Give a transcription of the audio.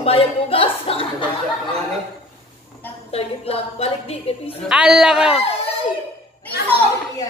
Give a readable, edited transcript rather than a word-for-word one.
Bayag bugas. Target lang. Balik di kay piso. Ala ka.